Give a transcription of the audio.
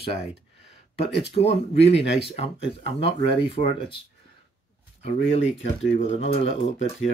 Side. But it's going really nice. I'm not ready for it. I really can do with another little bit here.